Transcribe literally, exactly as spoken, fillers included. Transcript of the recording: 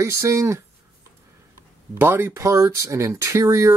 Racing, body parts and interior.